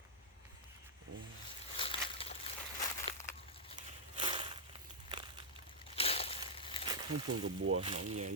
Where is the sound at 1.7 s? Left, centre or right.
Left.